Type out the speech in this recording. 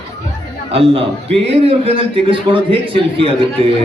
ಅಲ್ಲ, ಬೇರೆಯವ್ರ ಕೈನಲ್ಲಿ ತೆಗೆಸ್ಕೊಳ್ಳೋದು ಹೇಗೆ ಸೆಲ್ಫಿ ಆಗುತ್ತೆ?